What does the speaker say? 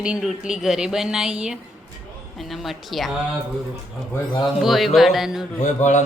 રોટલી ઘરે બનાવીએ અને મઠિયા. ભોય ભાડાનો ભોય ભાડાનો રોટલો. ભોય ભાડાનો.